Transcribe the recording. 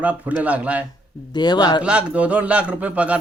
फुले लागलाय. देवा. लाख लाख, 2-2 लाख रुपये पगार.